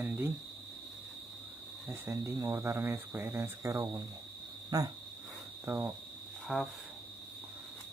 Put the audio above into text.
Ascending order में इसको arrange करो बोल ना, तो हाफ।